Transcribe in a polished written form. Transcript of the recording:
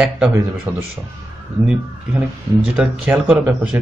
একটা হয়ে যাবে সদস্য। এখানে যেটা খেয়াল করার ব্যাপার।